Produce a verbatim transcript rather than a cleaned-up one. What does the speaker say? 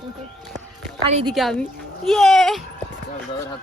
আর এইদিকে আমি। ইয়ে।